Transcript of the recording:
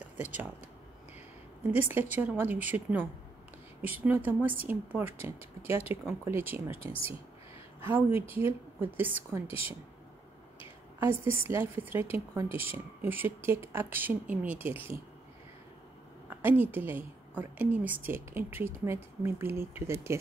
Of the child. In this lecture, what you should know? You should know the most important pediatric oncology emergency, how you deal with this condition. As this life-threatening condition, you should take action immediately. Any delay or any mistake in treatment may be lead to the death.